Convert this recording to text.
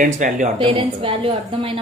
Parents value అర్థమైన.